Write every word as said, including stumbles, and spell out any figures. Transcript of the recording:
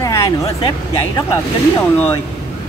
Thứ hai nữa là xếp dãy rất là kín nha mọi người.